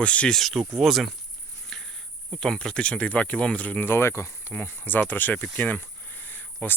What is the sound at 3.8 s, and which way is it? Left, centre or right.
Speech, left.